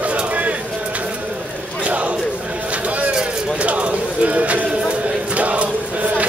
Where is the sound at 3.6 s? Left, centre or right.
Right.